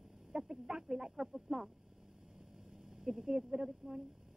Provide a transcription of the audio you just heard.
Just exactly like Corporal Small. Did you see his widow this morning?